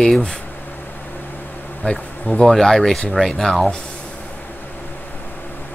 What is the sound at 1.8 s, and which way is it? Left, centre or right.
Speech, left.